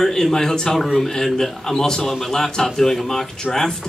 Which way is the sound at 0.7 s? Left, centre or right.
Centre.